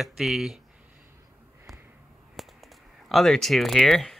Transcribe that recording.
The other two here.